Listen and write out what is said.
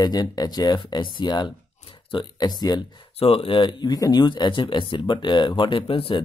Agent HF, HCl. So HCl. So we can use HFHCl, but what happens?